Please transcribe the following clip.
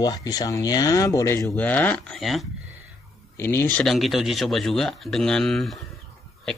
Buah pisangnya boleh juga ya. Ini sedang kita uji coba juga dengan.